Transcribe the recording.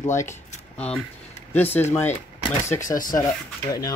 Like, this is my 6S setup right now.